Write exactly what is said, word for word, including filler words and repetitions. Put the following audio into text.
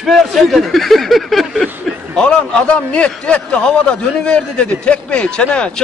Meğersem dedi. Alan adam ne etti etti havada dönüverdi dedi. Tekmeyi çeneye.